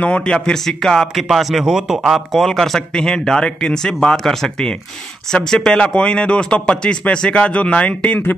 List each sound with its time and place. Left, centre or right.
0.0 s speech: centre